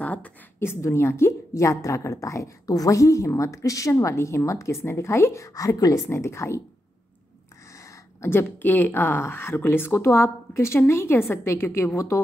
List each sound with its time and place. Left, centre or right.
0.0 s a sound: centre
0.6 s speech: left
1.5 s a woman's voice: left
6.0 s speech: left
7.7 s a sound: left
8.3 s speech: left